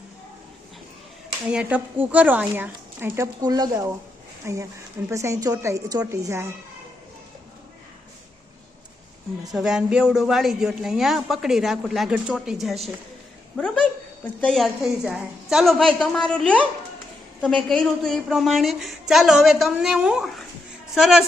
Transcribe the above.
અહીંયા ટપકું કરો, અહીંયા અહીં ટપકું લગાવો અહીંયા, અને પછી અહીં ચોટી જાય. બસ, હવે આને બેવડો વાળી દો એટલે અહીંયા પકડી રાખો એટલે આગળ ચોંટી જશે, બરોબર? પછી તૈયાર થઈ જાય. ચાલો ભાઈ, તમારું લ્યો, તમે કર્યું હતું એ પ્રમાણે. ચાલો, હવે તમને હું સરસ.